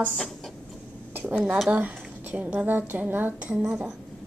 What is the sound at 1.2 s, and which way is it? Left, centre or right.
A woman's voice, centre.